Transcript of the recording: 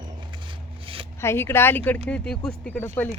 हा इकडं अलीकडे खेळते कुस्तीकडं पलीकडे.